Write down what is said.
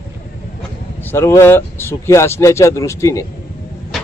सर्व सुखी असण्याच्या दृष्टीने.